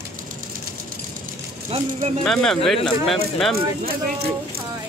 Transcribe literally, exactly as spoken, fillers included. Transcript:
Ma'am ma'am wait ना ma'am ma'am. Hello, hi.